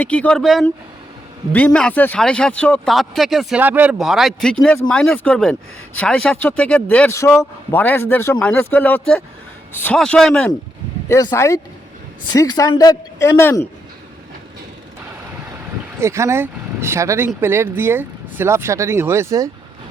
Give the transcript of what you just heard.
কি করবেন, বিম আছে 750, তার থেকে স্ল্যাবের ভরাই থিকনেস মাইনাস করবেন। 750 থেকে 150, ভরাই আছে 150 মাইনাস করলে হচ্ছে 600 mm। এ সাইড 600 mm। এখানে শাটারিং প্লেট দিয়ে স্ল্যাব শাটারিং হয়েছে।